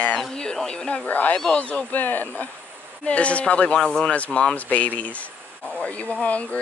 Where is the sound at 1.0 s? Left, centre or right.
Left.